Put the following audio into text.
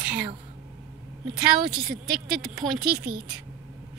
Mattel. Mattel is just addicted to pointy feet.